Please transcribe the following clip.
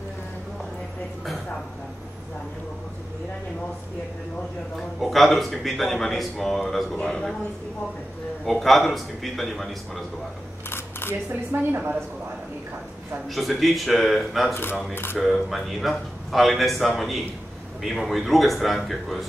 Predložen je predsjednik Sabora za njegovo konstituiranje. Most je predložio Domovinski O kadrovskim pitanjima nismo razgovarali. Domovinski pokret. O kadrovskim pitanjima nismo razgovarali. Jeste li s manjinama razgovarali i kad? Što se tiče nacionalnih manjina, ali ne samo njih, mi imamo i druge stranke koje